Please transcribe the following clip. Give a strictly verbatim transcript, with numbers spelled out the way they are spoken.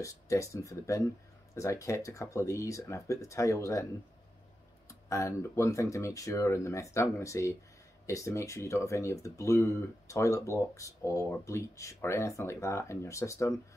Destined for the bin, as I kept a couple of these and I've put the tiles in. And one thing to make sure in the method I'm gonna say is to make sure you don't have any of the blue toilet blocks or bleach or anything like that in your cistern.